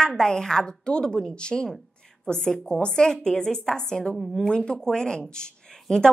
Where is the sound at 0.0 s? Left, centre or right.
Centre.